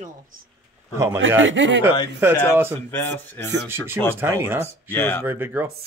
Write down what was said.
Oh my God. That's awesome. And vests, and she was tiny, huh? She was a very big girl.